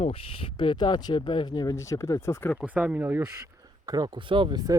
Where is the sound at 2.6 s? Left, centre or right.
Right.